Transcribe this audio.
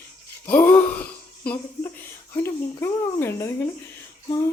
ഓ, നോക്കണ്ട, അവന്റെ മുഖഭാവം കണ്ട നിങ്ങൾ.